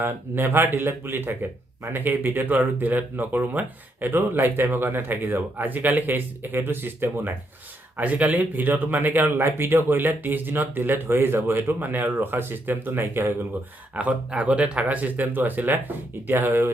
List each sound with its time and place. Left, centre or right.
0.0 s speech: right
13.9 s speech: centre